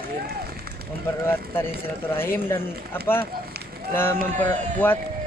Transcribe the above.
Mempererat tali silaturahim dan memperkuat.